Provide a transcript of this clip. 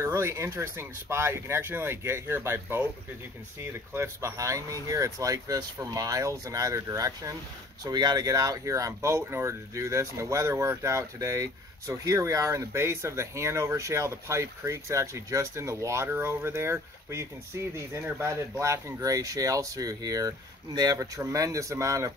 A really interesting spot. You can actually only get here by boat because you can see the cliffs behind me here. It's like this for miles in either direction. So we got to get out here on boat in order to do this, and the weather worked out today. So here we are in the base of the Hanover Shale. The Pipe Creek's actually just in the water over there. But you can see these interbedded black and gray shales through here. And they have a tremendous amount of